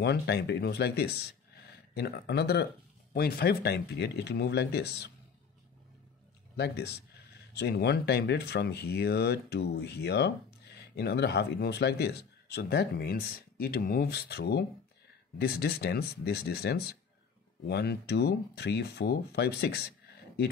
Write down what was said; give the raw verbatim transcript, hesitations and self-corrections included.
One time period it moves like this. In another point five time period it will move like this, like this. So in one time period from here to here, in another half it moves like this. So that means it moves through this distance, this distance one, two, three, four, five, six. It